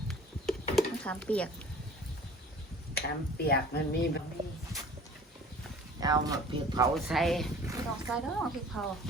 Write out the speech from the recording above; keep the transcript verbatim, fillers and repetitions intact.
มะขามเปียก ขามเปียกมันมีแบบนี้ เอามาพริกเผาใส่ ไม่ต้องใส่ดอกพริกเผา